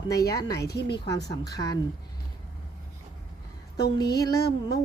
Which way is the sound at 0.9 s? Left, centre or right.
Centre.